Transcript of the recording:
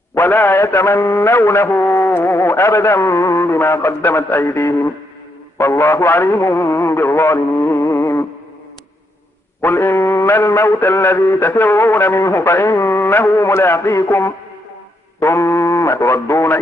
ولا يتمنونه أبدا بما قدمت أيديهم والله عليم بالظالمين. قل إن الموت الذي تفرون منه فإنه ملاقيكم ثم تردون.